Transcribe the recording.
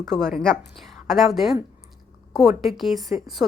வருங்க. அதாவது court case,